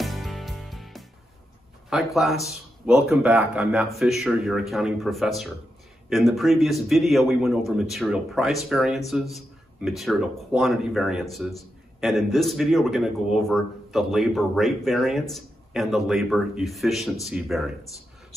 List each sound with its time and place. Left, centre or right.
0.0 s music: centre
1.9 s a man's voice: centre